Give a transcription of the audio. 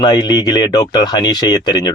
ലീഗിലെ ഡോക്ടർ ഹനീഷയെ തെരഞ്ഞെടുത്തു.